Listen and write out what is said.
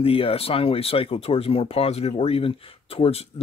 The sine wave cycle towards a more positive or even towards the